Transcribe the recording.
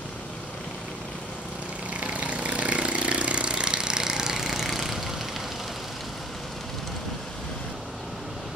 (no speech)